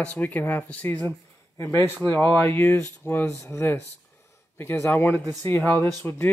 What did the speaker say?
Last week and a half of season, and basically all I used was this because I wanted to see how this would do.